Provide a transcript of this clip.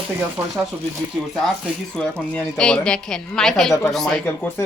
থেকে 600-700 পিস বিক্রি করছে, আসছে কিছু এখন নিয়ে নিতে পারেন। এই দেখেন মাইকেল 1000 টাকা মাইকেল করছে।